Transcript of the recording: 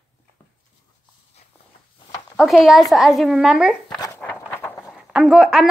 Okay guys, so as you remember, I'm